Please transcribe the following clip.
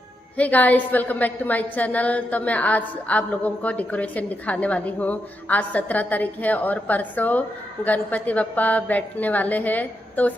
Hey guys, welcome back to my channel. तो मैं आज आप लोगों को डेकोरेशन दिखाने वाली हूँ। आज 17 तारीख है और परसों गणपति बप्पा बैठने वाले हैं, तो।